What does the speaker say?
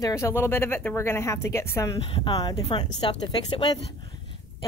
There's a little bit of it that we're going to have to get some different stuff to fix it with.